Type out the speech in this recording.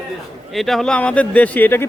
এটা হলো আমাদের দেশি। এটা কি?